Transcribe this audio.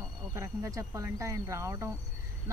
ఒక రకంగా చెప్పాలంటే ఆయన రావడం.